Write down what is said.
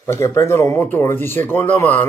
Perché prenderò un motore di seconda mano.